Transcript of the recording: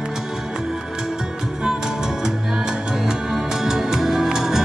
(no speech)